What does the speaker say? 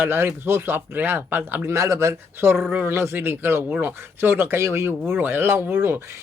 எல்லாரும் இப்போ சோறு சாப்பிட்றியா? அப்படி மேலே பாரு, சொர்ருன்னு சீலிங் கீழே விழும். சோறில் கையை வை விழும், எல்லாம் விழும்.